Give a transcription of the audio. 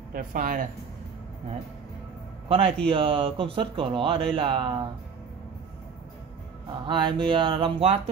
Defy này. Đấy. Con này thì công suất của nó ở đây là 25W.